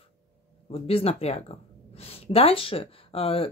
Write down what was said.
Вот без напрягов. Дальше.